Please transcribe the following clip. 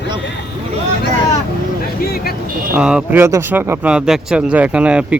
প্রিয় দর্শক, আপনারা দেখছেন যে এখানে।